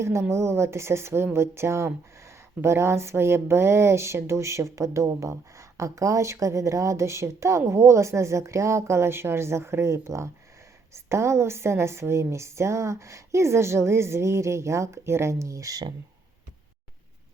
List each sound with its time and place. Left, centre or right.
0.0 s a woman's voice: right